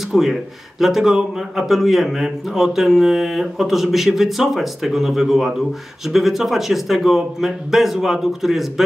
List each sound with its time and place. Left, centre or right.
0.1 s speech: centre